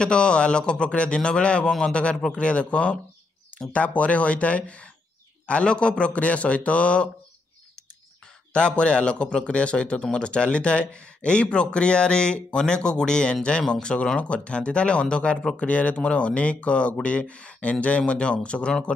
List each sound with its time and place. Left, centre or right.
0.0 s a man's voice: centre
8.5 s speech: left